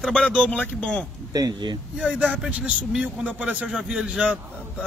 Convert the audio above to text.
Trabalhador, moleque bom. Entendi. E aí, de repente, ele sumiu. Quando apareceu, eu já vi ele já.